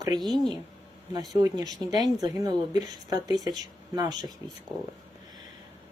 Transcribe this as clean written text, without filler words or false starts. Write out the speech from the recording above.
Україні на сьогоднішній день загинуло більше 100 тисяч наших військових.